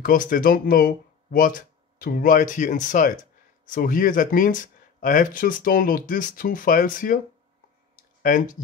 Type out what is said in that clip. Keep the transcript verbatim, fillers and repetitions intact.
Because they don't know what to write here inside. So here that means I have just downloaded these two files here and.